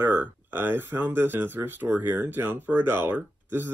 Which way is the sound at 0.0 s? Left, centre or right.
Right.